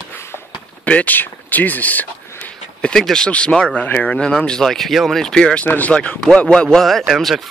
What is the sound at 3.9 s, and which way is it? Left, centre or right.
Speech, left.